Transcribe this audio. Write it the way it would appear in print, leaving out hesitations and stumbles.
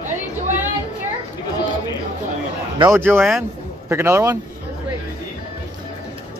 Any Joanne here? No Joanne? Pick another one?